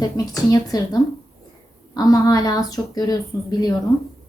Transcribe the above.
Etmek için yatırdım. Ama hala az çok görüyorsunuz biliyorum.